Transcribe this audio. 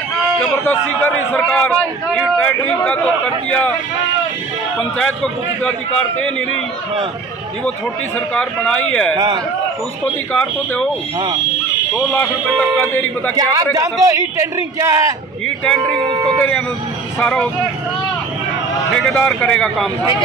जबरदस्ती कर रही सरकार, ई टेंडरिंग का तो कर दिया, पंचायत को कुछ अधिकार दे नहीं रही। ये वो छोटी सरकार बनाई है तो उसको अधिकार तो दो। 2 लाख रुपए तक का दे रही, बता क्या आप जानते हो ई टेंडरिंग क्या है? ई टेंडरिंग उसको दे रहे हैं, सारा ठेकेदार करेगा काम।